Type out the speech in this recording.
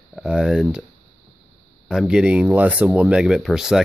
And I'm getting less than 1 megabit per second.